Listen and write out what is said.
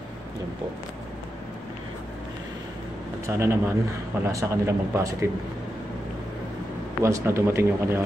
Yan po. At sana naman wala sa kanila mag-positive once na dumating yung kanilang.